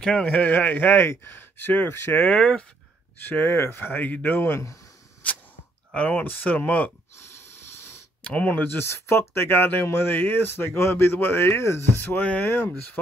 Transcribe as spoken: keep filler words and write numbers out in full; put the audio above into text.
County. Hey, hey, hey, Sheriff, Sheriff, Sheriff, how you doing? I don't want to set them up. I want to just fuck that goddamn way they is. So they go ahead and be the way they is. That's the way I am. Just fuck.